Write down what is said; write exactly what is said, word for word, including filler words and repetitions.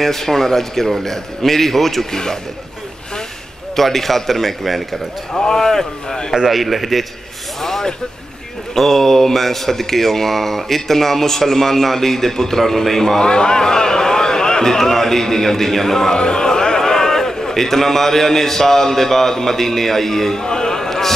सोहना रज के रो लिया जी, मेरी हो चुकी इबादत, तुहाडी खातर मैं एक वैन करा जी अजाई लहजे च। ओ मैं सदके होवां, इतना मुसलमानां अली दे पुत्रां नूं नहीं मारिया जितना अली दियां धियां नूं मारिया। इतना मारिया ने साल दे बाद मदीने आईए।